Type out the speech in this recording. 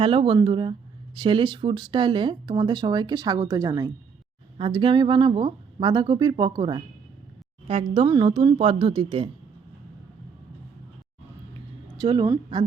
Hello বন্ধুরা, শেলিশ food স্টাইলে তোমাদের সবাইকে স্বাগত জানাই। আজকে আমি বানাবো বাঁধাকপির পকোড়া একদম নতুন পদ্ধতিতে। চলুন আর।